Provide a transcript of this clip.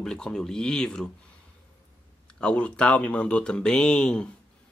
Publicou meu livro. A Urutau me mandou também.